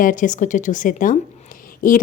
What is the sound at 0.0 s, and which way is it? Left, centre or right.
Speech, left.